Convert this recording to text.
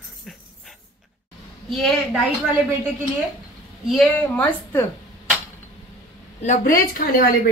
ये डाइट वाले बेटे के लिए, ये मस्त लबरेज खाने वाले बेटे।